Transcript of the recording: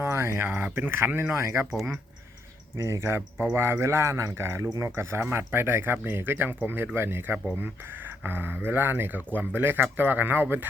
อยๆเป็นขันน้อยๆครับผม นี่ครับเพราะว่าเวลานั้นก็ลูกนกก็สามารถไปได้ครับนี่ก็จังผมเฮ็ดไว้นี่ครับผม เวลานี่ก็ควมไปเลยครับ แต่ว่ากันเฮาเป็น